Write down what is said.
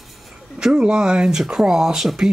Drew lines across a piece